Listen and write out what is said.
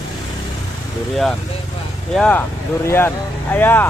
Durian. Ya, durian. Ayah.